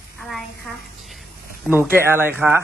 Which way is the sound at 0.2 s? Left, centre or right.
Centre.